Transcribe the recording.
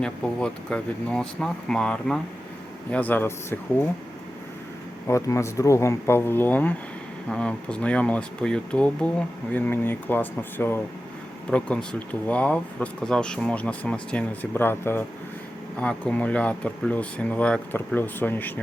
Погодка відносна, хмарна. Я зараз в цеху. От ми з другом Павлом познайомились по Ютубу. Він мені класно все проконсультував, розказав, що можна самостійно зібрати акумулятор плюс інвертор плюс сонячні.